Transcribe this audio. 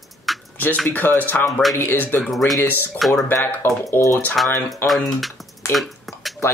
Just because Tom Brady is the greatest quarterback of all time,